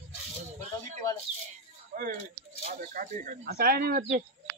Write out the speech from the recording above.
काय नाही म्हणते.